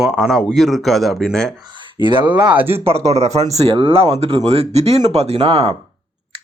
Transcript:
ஆனால் உயிர் இருக்காது அப்படின்னு. இதெல்லாம் அஜித் படத்தோட ரெஃபரன்ஸ் எல்லாம் வந்துட்டு இருக்கும்போது திடீர்னு பார்த்தீங்கன்னா